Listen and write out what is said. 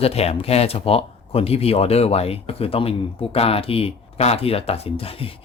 จะแถมแค่เฉพาะคนที่ pre-order ไว้ ก็คือต้องเป็นผู้กล้าที่กล้าที่จะตัดสินใจ